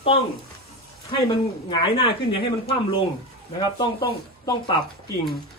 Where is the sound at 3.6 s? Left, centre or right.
Centre.